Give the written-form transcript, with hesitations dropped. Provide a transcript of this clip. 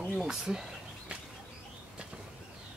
Юмсы.